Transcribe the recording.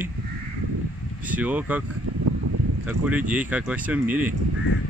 Все как у людей, как во всем мире.